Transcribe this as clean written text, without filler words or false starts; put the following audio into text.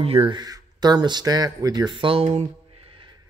Your thermostat with your phone.